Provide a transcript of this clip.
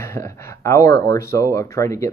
hour or so of trying to get